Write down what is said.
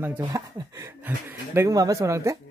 Nangjawa. Dakgimin mama songrangde?